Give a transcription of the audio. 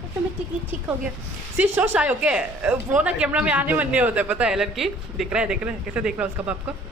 Automatically ठीक हो गया। She's so shy, okay? वो ना कैमरा में आने मन नहीं होता है, पता है। लड़की देख रहा है, देख रहा है, कैसे देख रहा है उसका बाप को।